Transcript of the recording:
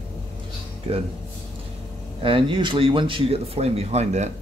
Good. And usually once you get the flame behind it,